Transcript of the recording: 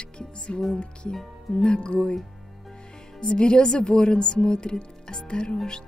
Звонкие ногой. С березы ворон смотрит осторожно.